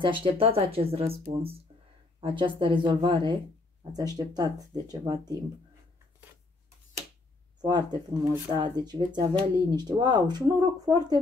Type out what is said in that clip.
Ați așteptat acest răspuns, această rezolvare, ați așteptat de ceva timp. Foarte frumos, da, deci veți avea liniște. Wow, și un noroc foarte